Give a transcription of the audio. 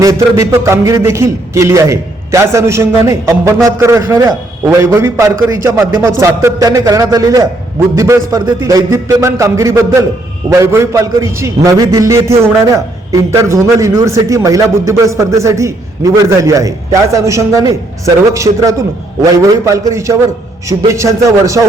नेत्रदीपक कामगिरी देखील केली आहे. त्याच अनुषंगाने अंबरनाथकर असणाऱ्या वैभवी पारकर हिच्या माध्यमातून सातत्याने करण्यात आलेल्या बुद्धिबळ स्पर्धेतील दैदिप्यमान कामगिरीबद्दल वैभवी पालकर हिची नवी दिल्ली येथे होणाऱ्या inter zonal university महिला बुद्धिबळ स्पर्धेसाठी निवड झाली आहे. त्याच अनुषंगाने सर्व क्षेत्रातून वैभवी पालकर हिच्यावर शुभेच्छांचा वर्षाव.